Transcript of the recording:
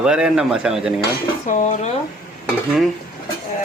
வேறு என்னம்மா சமைச்சீங்க? சோறு. ம்.